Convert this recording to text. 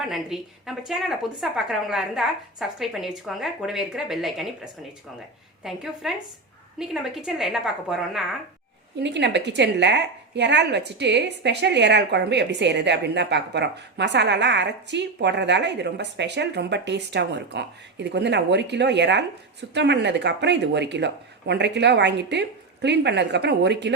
நன்றி. நம்ம சேனலை புதுசாக பார்க்குறவங்களா இருந்தால் சப்ஸ்கிரைப் பண்ணி வச்சுக்கோங்க. கூடவே இருக்கிற பெல் ஐக்கானையும் ப்ரெஸ் பண்ணி வச்சுக்கோங்க. Thank you friends. இன்றைக்கி நம்ம கிச்சனில் என்ன பார்க்க போகிறோம்னா, இன்றைக்கி நம்ம கிச்சனில் இறால் வச்சுட்டு ஸ்பெஷல் இறால் குழம்பு எப்படி செய்கிறது அப்படின்னு தான் பார்க்க போகிறோம். மசாலாலாம் அரைச்சி போடுறதால இது ரொம்ப ஸ்பெஷல், ரொம்ப டேஸ்ட்டாகவும் இருக்கும். இதுக்கு வந்து நான் 1 கிலோ இறால் சுத்தம் பண்ணதுக்கப்புறம் இது 1 கிலோ, 1.5 கிலோ வாங்கிட்டு க்ளீன் பண்ணதுக்கப்புறம் 1 கிலோ.